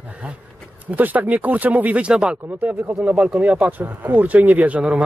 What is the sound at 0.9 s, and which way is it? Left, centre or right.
Speech, right.